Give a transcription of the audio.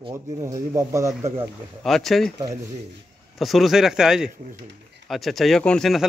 बहुत दिनों से जी, बाबा दादा के आगे से। अच्छा जी, पहले से ही। तो शुरू से ही रखते आए जी? शुरू से ही। अच्छा, ये कौन सी नस्ल?